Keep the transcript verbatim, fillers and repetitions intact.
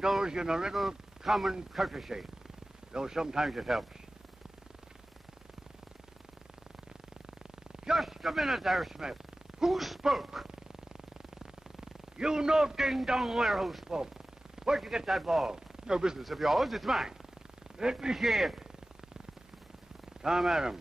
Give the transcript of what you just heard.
Indulge in a little common courtesy, though sometimes it helps. Just a minute there, Smith. Who spoke? You know ding-dong well who spoke. Where'd you get that ball? No business of yours, it's mine. Let me see it. Tom Adams.